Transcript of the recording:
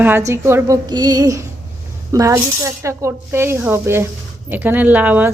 ভাজি করব কি? ভাজি তো একটা করতেই হবে। এখানে লাউ।